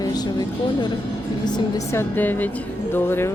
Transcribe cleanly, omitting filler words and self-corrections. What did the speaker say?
Бежевий колір 89 доларів.